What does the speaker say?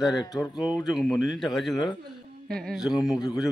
डाइरेक्टरखौ जोङो मोनैनि थाखाय जोङो मुभिखौ जों।